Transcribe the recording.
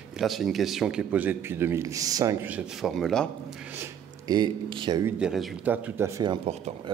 Et là, c'est une question qui est posée depuis 2005 sous cette forme-là et qui a eu des résultats tout à fait importants.